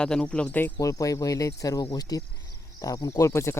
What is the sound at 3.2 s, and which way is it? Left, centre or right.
Speech, left.